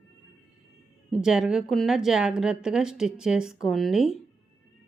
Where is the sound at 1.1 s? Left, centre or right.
Centre.